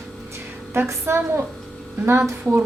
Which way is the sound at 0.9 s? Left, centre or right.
Right.